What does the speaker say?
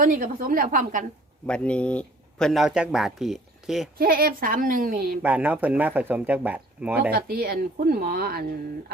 ตัวนี้ก็ผสมแล้วพร้อมกัน บัดนี้เพิ่นเอาจักบาทพี่เค KF31นี่ บ้านเฮาเพิ่นมาผสมจักบาทหมอใด ปกติอันคุณหมออัน